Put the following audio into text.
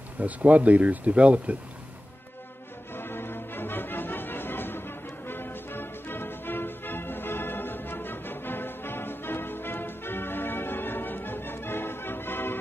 Squad leaders developed it.